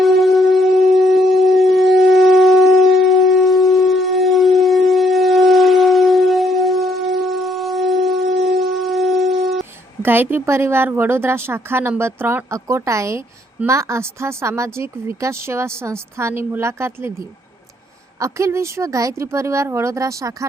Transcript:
ગાયત્રી પરિવાર વડોદરા શાખા નંબર 3 અકોટાએ મા આસ્થા સામાજિક વિકાસ સેવા સંસ્થાની મુલાકાત લીધી. અખિલ વિશ્વ ગાયત્રી પરિવાર વડોદરા શાખા.